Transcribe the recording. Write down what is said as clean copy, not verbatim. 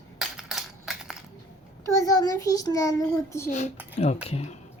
তোর জন্য ফিশ রান্না করতেছি। ওকে।